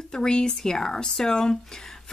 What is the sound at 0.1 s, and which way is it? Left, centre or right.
Speech, left.